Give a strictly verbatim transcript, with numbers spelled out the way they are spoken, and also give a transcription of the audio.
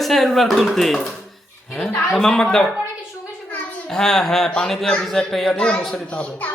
Ruler খুলতে। হ্যাঁ, দাও, মাম্মাক দাও। হ্যাঁ হ্যাঁ, পানি দিয়ে ভিজে একটা ইয়া দিয়ে মুছে দিতে হবে।